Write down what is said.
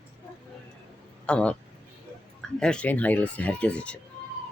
Ama her şeyin hayırlısı herkes için.